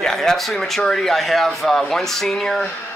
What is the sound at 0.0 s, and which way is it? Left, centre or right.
A man's voice, centre.